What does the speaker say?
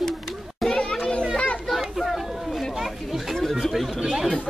It's big.